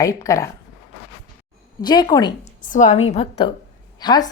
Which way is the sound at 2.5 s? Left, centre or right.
Left.